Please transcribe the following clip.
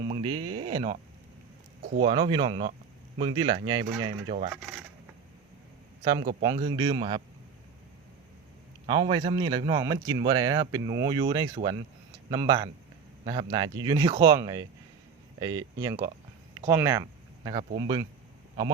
มึงเด้เนาะ ขัวเนาะพี่น้องเนาะมึงที่ล่ะใหญ่บ่ใหญ่มึงเจ้าว่า ซ้ำกระป๋องเครื่องดื่มอะครับ เอาไว้ซ้ำนี่แหละพี่น้องมันกินบ่ได้นะครับ เป็นหนูอยู่ในสวนน้ำบาน นะครับน่าจะอยู่ในคลองไอ้อิหยังเกาะคลองน้ำนะครับ ผมเบิ่งเอามา